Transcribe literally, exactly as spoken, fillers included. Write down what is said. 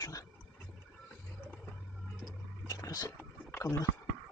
Şurada. Biraz kalıyor.